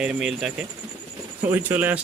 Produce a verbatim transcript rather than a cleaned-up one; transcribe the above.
মেলটাকে ওই চলে।